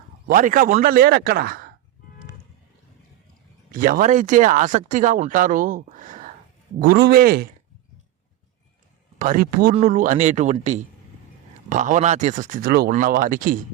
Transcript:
వారిక ఉండలేరు అక్కడ. ఎవరైతే ఆసక్తిగా ఉంటారో గురువే పరిపూర్ణులు అనేటువంటి భావనాతీత స్థితిలో ఉన్నవారికి.